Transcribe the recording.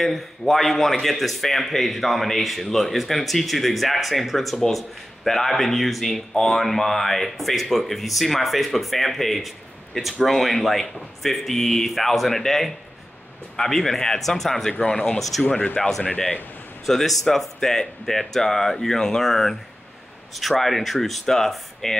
Why you want to get this Fanpage Domination. Look, it's going to teach you the exact same principles that I've been using on my Facebook. If you see my Facebook fan page, it's growing like 50,000 a day. I've even had sometimes it growing almost 200,000 a day. So this stuff that you're gonna learn is tried and true stuff.